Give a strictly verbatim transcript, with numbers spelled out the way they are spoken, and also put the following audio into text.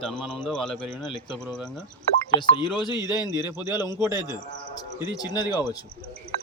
అనుమానం ఉందో వాళ్ళ పేరు మీద లిఖితపూర్వకంగా చేస్తారు. ఈరోజు ఇదైంది, రేపు పొద్దుగాల ఇంకోటి అవుతుంది. ఇది చిన్నది కావచ్చు.